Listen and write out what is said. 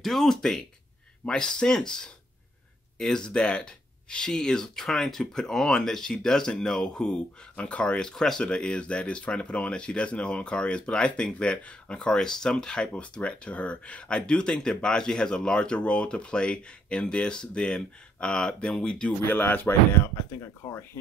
Do think, my sense is that she is trying to put on that she doesn't know who Ancharia's Cressida is, that is trying to put on that she doesn't know who Ancharia is. But I think that Ancharia is some type of threat to her. I do think that Baji has a larger role to play in this than we do realize right now. I think Ancharia